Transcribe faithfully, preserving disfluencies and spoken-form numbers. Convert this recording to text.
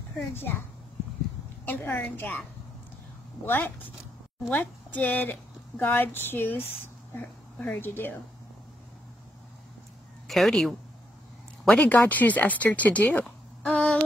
Persia. In Persia. What, what did God choose her, her to do? Cody, what did God choose Esther to do? Um.